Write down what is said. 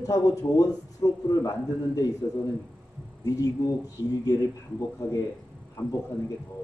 하고 좋은 스트로크를 만드는 데 있어서는 느리고 길게를 반복하는 게 더.